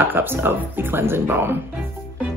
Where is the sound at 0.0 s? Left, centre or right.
Right.